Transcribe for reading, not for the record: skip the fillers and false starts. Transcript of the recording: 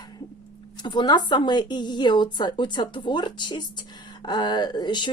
Вона саме і є оця творчість, що